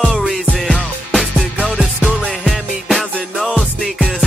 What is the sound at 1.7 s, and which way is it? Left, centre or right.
Music, right.